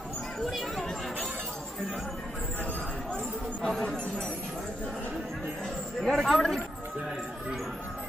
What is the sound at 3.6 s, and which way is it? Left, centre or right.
Chatter, centre.